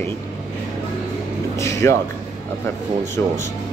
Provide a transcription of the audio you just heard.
A jug of peppercorn sauce.